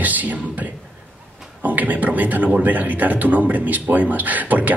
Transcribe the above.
Siempre, aunque me prometa no volver a gritar tu nombre en mis poemas, porque